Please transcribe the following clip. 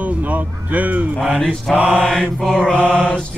Not do. And it's time for us.